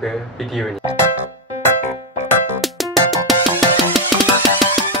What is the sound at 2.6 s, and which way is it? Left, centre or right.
Music, centre.